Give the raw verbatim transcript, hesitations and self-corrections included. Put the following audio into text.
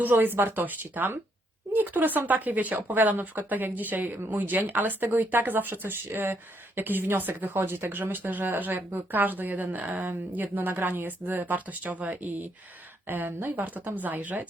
Dużo jest wartości tam. Niektóre są takie, wiecie, opowiadam na przykład tak jak dzisiaj mój dzień, ale z tego i tak zawsze coś, e, jakiś wniosek wychodzi, także myślę, że, że jakby każde jeden, e, jedno nagranie jest wartościowe i, e, no i warto tam zajrzeć.